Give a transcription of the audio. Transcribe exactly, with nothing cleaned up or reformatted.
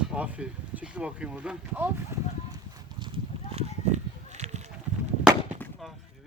Aferin. Çekil bakayım oradan. Of. Aferin.